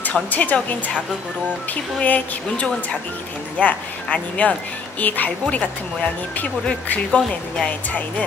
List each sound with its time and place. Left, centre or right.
0.0 s speech: left